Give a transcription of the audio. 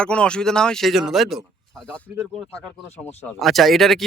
কোনো অসুবিধা না হয় সেই জন্য, তাই তো? যাত্রীদের কোনো থাকার কোনো সমস্যা হবে। আচ্ছা, এটার কি?